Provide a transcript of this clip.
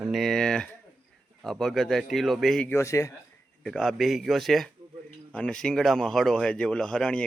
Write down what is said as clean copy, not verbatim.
અને આ ભગત ટીલો બેહી ગયો છે, એક આ બેહી ગયો છે અને શિંગડામાં હળો છે જે ઓલા હરણીએ.